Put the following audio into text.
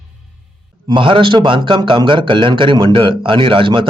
महाराष्ट्र बांधकाम कामगार कल्याणकारी मंडळ आणि राजमाता.